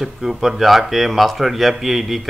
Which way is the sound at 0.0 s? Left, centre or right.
Centre.